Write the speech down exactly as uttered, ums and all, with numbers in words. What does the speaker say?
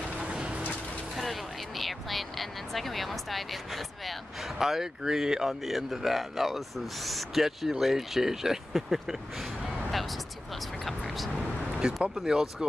Put it away. In the airplane, and then second we almost died in this van. I agree on the in the van. That was some sketchy lane changing. That was just too close for comfort. He's pumping the old school.